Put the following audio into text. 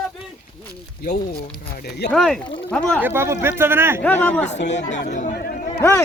ಏ ಬಾಬು, ಬಿತ್ತದನ.